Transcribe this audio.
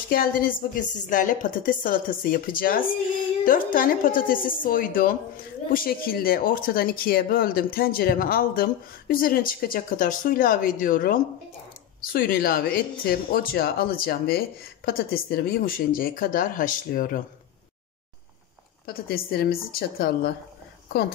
Hoş geldiniz. Bugün sizlerle patates salatası yapacağız. 4 tane patatesi soydum. Bu şekilde ortadan ikiye böldüm. Tencereme aldım. Üzerine çıkacak kadar su ilave ediyorum. Suyunu ilave ettim. Ocağa alacağım ve patateslerimi yumuşayıncaya kadar haşlıyorum. Patateslerimizi çatalla kontrol